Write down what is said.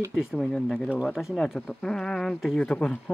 いって人もいるんだけど、私にはちょっとうーんっていうところ。